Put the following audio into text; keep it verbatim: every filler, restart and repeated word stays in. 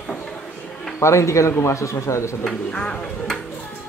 Para hindi ka lang gumastos masyado sa pagluto. Ah, okay.